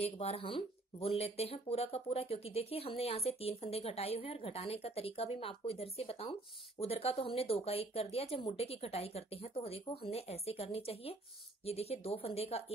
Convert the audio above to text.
एक बार हम बुन लेते हैं पूरा का पूरा, क्योंकि देखिए हमने यहाँ से 3 फंदे घटाए हुए हैं। और घटाने का तरीका भी मैं आपको इधर से बताऊं, उधर का तो हमने 2 का 1 कर दिया। जब मुड्डे की कटाई करते हैं तो देखो हमने ऐसे करनी चाहिए। ये देखिए 2 फंदे का